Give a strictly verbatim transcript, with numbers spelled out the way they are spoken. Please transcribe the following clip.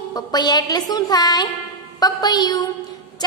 પપૈયા એટલે શું થાય? પપૈયું.